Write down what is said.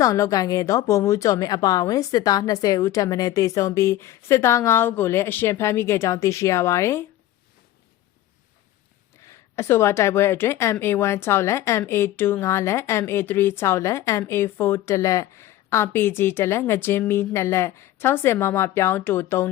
ဆောင်လုပ်ကိုင်ခဲ့သောဗိုလ်မှူးကျော်မင်းအပါအဝင်စစ်သား20ဦးထက်မနည်းသေဆုံးပြီးစစ်သား5ဦးကိုလည်းအရှင်ဖမ်းမိခဲ့ကြောင်းသိရှိရပါတယ်။အဆိုပါတိုက်ပွဲအတွင်း MA1 6လက် MA2 5လက် MA3 6လက် MA4 1လက် RPG 1လက်ငကြင်းမီ2လက်60မမပြောင်းတို3